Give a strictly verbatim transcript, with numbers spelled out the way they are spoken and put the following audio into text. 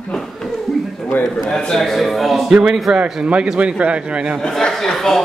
I'm waiting for action. That's actually false. You're waiting for action. Mike is waiting for action right now. That's actually a false.